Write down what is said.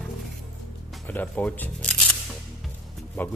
Ada pouch. Bagus.